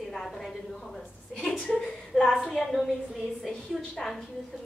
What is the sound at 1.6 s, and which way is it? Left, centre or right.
Speech, centre.